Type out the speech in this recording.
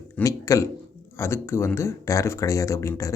Nickel அதுக்கு வந்து tariff கிடையாது அப்படின்ட்டாரு.